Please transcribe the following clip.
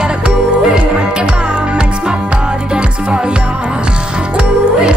Ooh, makes my body dance for ya. Ooh.